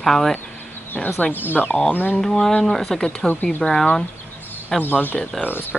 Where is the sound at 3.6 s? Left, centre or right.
Left.